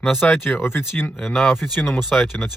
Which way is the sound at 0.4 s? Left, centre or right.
Left.